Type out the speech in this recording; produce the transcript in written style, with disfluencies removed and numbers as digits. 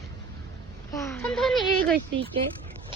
천천히 읽을 수 있게.